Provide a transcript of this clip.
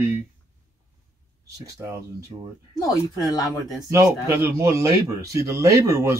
6,000 to it. No, you put in a lot more than 6,000. No, because it was more labor. See, the labor was.